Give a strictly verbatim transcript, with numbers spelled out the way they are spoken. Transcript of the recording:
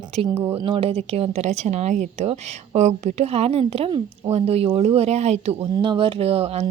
Thing ನೋಡೋದಕ್ಕೆ ಒಂಥರ ಚೆನ್ನಾಗಿತ್ತು. ಹೋಗ್ಬಿಟ್ಟು ಆನಂತರ ಒಂದು ಏಳುವರೆ ಆಯಿತು, ಒನ್ ಅವರ್.